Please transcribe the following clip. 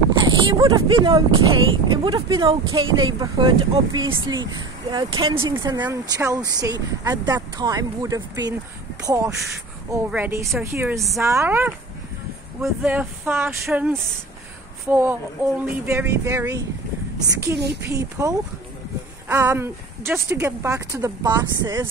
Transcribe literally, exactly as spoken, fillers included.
It would have been okay. It would have been okay neighborhood. Obviously, uh, Kensington and Chelsea at that time would have been posh already. So here is Zara with their fashions for only very, very skinny people. Um, just to get back to the buses.